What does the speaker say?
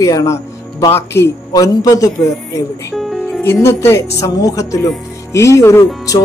ബാക്കി 9 പേർ എവിടെ? ഇന്നത്തെ സമൂഹത്തിലും ഈ ഒരു